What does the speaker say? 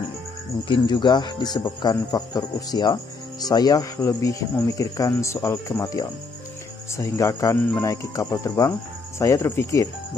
Mungkin juga disebabkan faktor usia, saya lebih memikirkan soal kematian. Sehingga akan menaiki kapal terbang, saya terfikir.